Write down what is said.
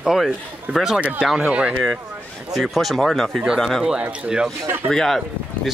Oh wait, the branch on like a downhill right here. If you push him hard enough, he'd go downhill. Cool, actually. Yep. We got these.